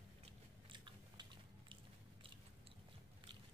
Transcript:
(no speech)